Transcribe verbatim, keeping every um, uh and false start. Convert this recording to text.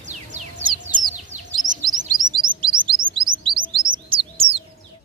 (no speech)